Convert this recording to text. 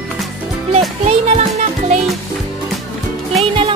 Clay na lang na, clay. Clay na lang.